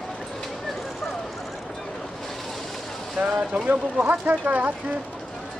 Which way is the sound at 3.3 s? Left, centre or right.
Right.